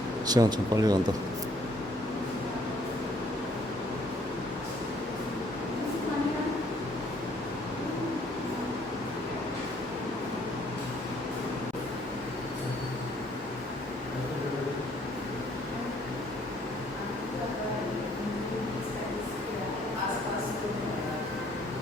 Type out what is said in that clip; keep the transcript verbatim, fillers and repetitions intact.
시간 참 빨리 간다.